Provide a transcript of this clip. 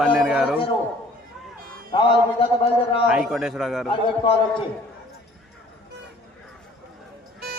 అన్నయ్య గారు, హాయ్ కోటేశ్వరరావు గారు.